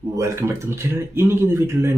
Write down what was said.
Welcome back to my channel. இன்னைக்கு இந்த வீட்டில்.